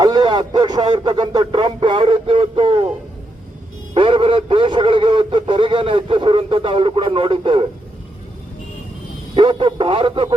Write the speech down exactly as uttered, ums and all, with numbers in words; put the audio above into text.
ಅಲ್ಲಿ ಅಧ್ಯಕ್ಷ ಆಗಿರ್ತಕ್ಕಂಥ ಟ್ರಂಪ್ ಯಾವ ರೀತಿ ಇವತ್ತು ಬೇರೆ ಬೇರೆ ದೇಶಗಳಿಗೆ ಇವತ್ತು ತೆರಿಗೆಯನ್ನು ಹೆಚ್ಚಿಸಿರುವಂತದ್ದು ನಾವೆಲ್ಲರೂ ಕೂಡ ನೋಡಿದ್ದೇವೆ. ಇವತ್ತು ಭಾರತಕ್ಕೂ.